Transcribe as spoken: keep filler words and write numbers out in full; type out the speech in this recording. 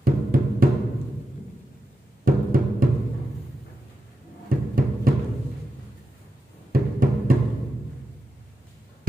(no speech)